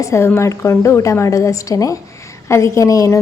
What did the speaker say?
Serve ಮಾಡಿಕೊಂಡು ಊಟ ಮಾಡೋದಷ್ಟೇ. ಅದಕ್ಕೇ ಏನು.